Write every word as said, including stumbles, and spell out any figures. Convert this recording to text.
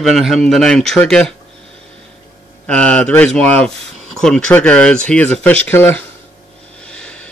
Given him the name Trigger. Uh, the reason why I've called him Trigger is he is a fish killer.